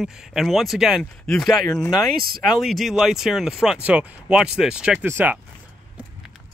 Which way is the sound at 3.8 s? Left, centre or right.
Right.